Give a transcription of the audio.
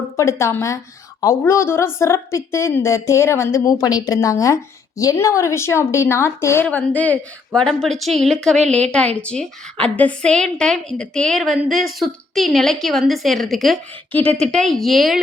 பொருட்படுத்தாமல் அவ்வளோ தூரம் சிறப்பித்து இந்த தேரை வந்து மூவ் பண்ணிகிட்டு இருந்தாங்க. என்ன ஒரு விஷயம் அப்படின்னா, தேர் வந்து வடம் பிடிச்சி இழுக்கவே லேட் ஆகிடுச்சு. At the same time இந்த தேர் வந்து சுற்றி நிலைக்கு வந்து சேர்றதுக்கு கிட்டத்தட்ட 7.